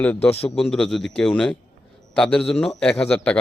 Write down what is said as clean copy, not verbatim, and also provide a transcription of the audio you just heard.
দর্শক বন্ধুরা যদি কেউ নেয় তাদের জন্য 1000 টাকা।